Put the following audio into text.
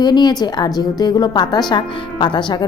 নিয়েছে। আর যেহেতু এগুলো পাতা শাক, পাতা শাকের